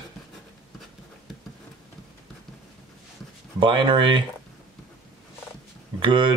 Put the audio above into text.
Binary, good.